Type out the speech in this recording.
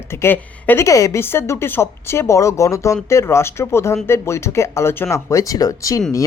থেকে। এদিকে বিশ্বের দুটি সবচেয়ে বড় গণতন্ত্রের রাষ্ট্রপ্রধানদের বৈঠকে আলোচনা হয়েছিল চীন নিয়ে।